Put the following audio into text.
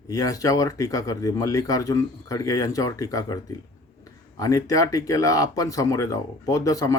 याच्यावर टीका करतील, मल्लिकार्जुन खडगे यांच्यावर टीका करतील आणि त्या टीकेला आपण सामोरे जावं. बौद्ध समाज.